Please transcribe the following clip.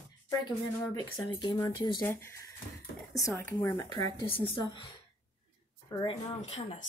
Break them in a little bit because I have a game on Tuesday, so I can wear them at practice and stuff. But right now I'm kind of